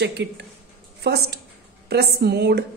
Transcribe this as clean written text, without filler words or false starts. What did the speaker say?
Check it. First, press mode.